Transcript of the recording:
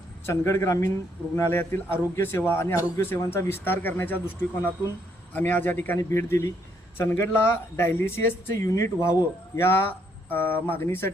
चंदगड ग्रामीण रुग्णालयातील आरोग्यसेवा आणि आरोग्यसेवांचा विस्तार करण्याच्या दृष्टिकोनातून आम्ही आज या ठिकाणी भेट दिली. चंदगडला डायलिसिसचं युनिट व्हावं या मागणीसाठी.